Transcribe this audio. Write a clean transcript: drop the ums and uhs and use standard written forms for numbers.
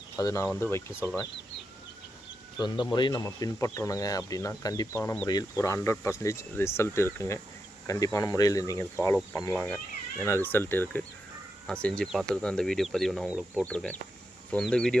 அது நான் வந்து வைக்க சொல்கிறேன். ஸோ இந்த முறையை நம்ம பின்பற்றணுங்க அப்படின்னா கண்டிப்பான முறையில் ஒரு 100% ரிசல்ட் இருக்குங்க. கண்டிப்பான முறையில் நீங்கள் ஃபாலோ பண்ணலாங்க. ஏன்னா ரிசல்ட் இருக்குது. நான் செஞ்சு பார்த்துட்டு தான் இந்த வீடியோ பதிவு நான் உங்களுக்கு போட்டிருக்கேன். ஸோ இந்த வீடியோ.